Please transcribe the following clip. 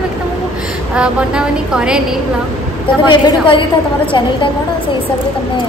ବାକି ତ ମୁଁ ବନାବନି କରେନି ବ୍ଲଗ୍। ତଥାପି ଏବେଠୁ କହିଦେଇଥାଅ ତମର ଚ୍ୟାନେଲଟା କ'ଣ, ସେଇ ହିସାବରେ ତମେ।